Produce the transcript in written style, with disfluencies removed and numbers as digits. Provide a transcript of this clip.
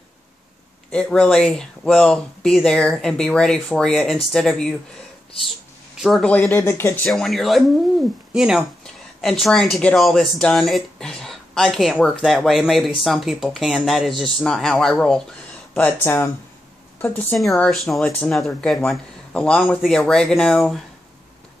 It really will be there and be ready for you instead of you struggling in the kitchen when you're like, you know, and trying to get all this done. I can't work that way. Maybe some people can. That is just not how I roll. But put this in your arsenal. It's another good one. Along with the oregano,